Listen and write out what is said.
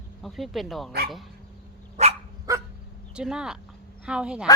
บักพริกเป็นดอกเลยเด้ จูน่าเห่าเฮ็ดหยัง